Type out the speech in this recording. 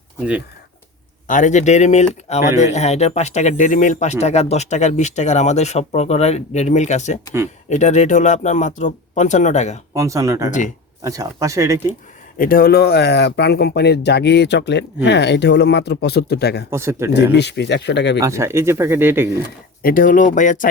জি। আর এই যে dairy milk আমাদের, হ্যাঁ, এটা 5 টাকার ডেয়ারি মিল্ক, 5 টাকার, 10 টাকার, 20 টাকার, আমাদের সব প্রকারের ডেয়ারি মিল্ক আছে। এটার রেট হলো আপনার মাত্র 55 টাকা। 55 টাকা। জি। আচ্ছা, পাশে এটা কি? এটা হলো প্রাণ কোম্পানির জাগি চকলেট। হ্যাঁ, এটা হলো মাত্র 75 টাকা। জি, 75 টাকা। 20 পিস 100 টাকা বিক্রি। আচ্ছা, এই যে প্যাকেট, এটা কি? এটা হলো ভাইয়া।